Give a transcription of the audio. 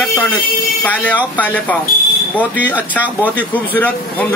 Electronics, पहले आओ पहले पाओ। बहुत ही अच्छा, बहुत ही खूबसूरत होम।